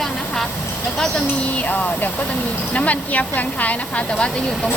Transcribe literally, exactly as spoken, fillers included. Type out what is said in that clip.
นะคะ แล้วก็จะมีเอ่อเดี๋ยวก็จะมีน้ำมันเกียร์เฟืองท้ายนะคะ แต่ว่าจะอยู่ตรง